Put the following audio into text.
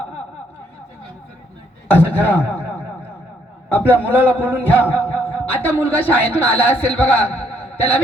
असं करा, आपल्या मुलाला बोलून घ्या. आता मुलगा शाळेतून आला असेल बघा, त्याला.